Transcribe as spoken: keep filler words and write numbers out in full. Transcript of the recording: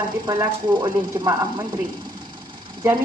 Diperlaku oleh Jemaah Menteri. Jaminan.